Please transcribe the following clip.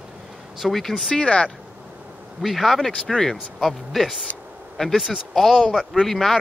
So we can see that we have an experience of this, and this is all that really matters.